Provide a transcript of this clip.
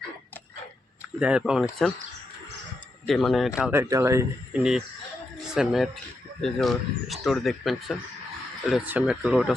দেখা পাওয়া যাচ্ছেন এটি মানে ঢালাই টালাই ইনি সিমেন্ট এই যে স্টোর দেখবেন, এটা সিমেন্ট লোড।